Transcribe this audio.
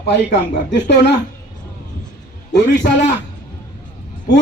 सफाई कामगार दिसतो ना ओरिसाला.